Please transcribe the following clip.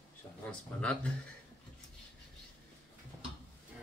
Și am spălat.